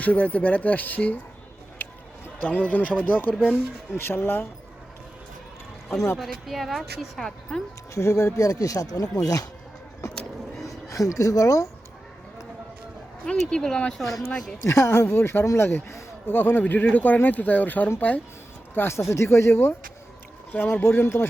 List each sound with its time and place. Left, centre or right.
0.0 s speech: left
1.8 s a sound: left
3.1 s speech: left
3.9 s speech: left
6.1 s a woman's voice: centre
7.5 s speech: centre
7.9 s speech: left
10.6 s speech: left
13.5 s speech: centre
14.6 s speech: left
15.0 s speech: left
16.2 s speech: left
18.9 s speech: left
20.8 s speech: left